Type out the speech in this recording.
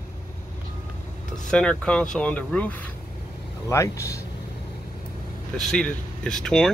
The center console on the roof, the lights. The seat is torn.